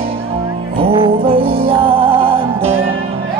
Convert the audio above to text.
Over yonder.